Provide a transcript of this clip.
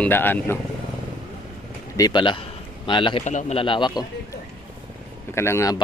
Daan, no. Di pala. Malaki pala, malalawak oh. Ang kanilang.